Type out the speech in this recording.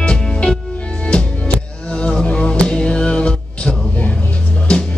Down in Ottumwa.